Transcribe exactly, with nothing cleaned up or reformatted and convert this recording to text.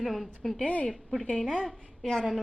ఉంచుకుంటే ఎప్పటికైనా ఎవరన్నా.